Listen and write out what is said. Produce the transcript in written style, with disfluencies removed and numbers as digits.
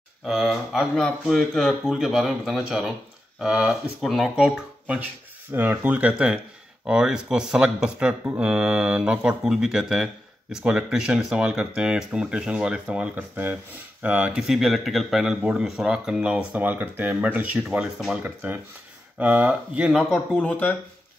आज मैं आपको एक टूल के बारे में बताना चाह रहा हूँ। इसको नॉकआउट पंच टूल कहते हैं और इसको slug buster knockout tool भी कहते हैं। इसको इलेक्ट्रिशियन इस्तेमाल करते हैं, इंस्ट्रूमेंटेशन वाले इस्तेमाल करते हैं, किसी भी electrical panel board में सुराख करना हो इस्तेमाल करते हैं, मेटल शीट वाले इस्तेमाल करते हैं। ये नॉकआउट टूल होता है।